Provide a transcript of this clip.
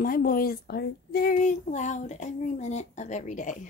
My boys are very loud every minute of every day.